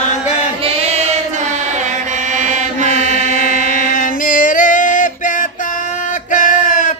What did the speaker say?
ले जाने में। मेरे पिता का।